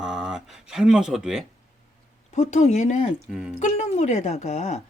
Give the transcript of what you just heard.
아, 삶아서도 해? 보통 얘는 끓는 물에다가.